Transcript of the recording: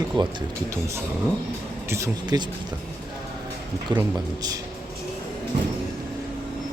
것 같아요. 뒤통수 깨집니다. 미끄럼 방지.